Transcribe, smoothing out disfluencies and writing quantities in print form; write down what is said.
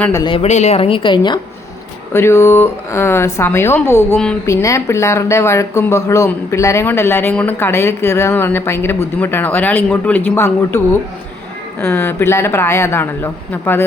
ഉണ്ടല്ലോ, എവിടെയെങ്കിലും ഇറങ്ങിക്കഴിഞ്ഞാൽ ഒരു സമയവും പോകും. പിന്നെ പിള്ളേരുടെ വഴക്കും ബഹളവും, പിള്ളേരെയും കൊണ്ട് എല്ലാവരെയും കൊണ്ടും കടയിൽ കയറുക എന്ന് പറഞ്ഞാൽ ഭയങ്കര ബുദ്ധിമുട്ടാണ്. ഒരാൾ ഇങ്ങോട്ട് വിളിക്കുമ്പോൾ അങ്ങോട്ട് പോകും. പിള്ളേരുടെ പ്രായം അതാണല്ലോ. അപ്പോൾ അത്.